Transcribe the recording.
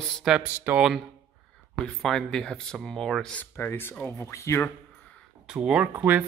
Steps done. We finally have some more space over here to work with.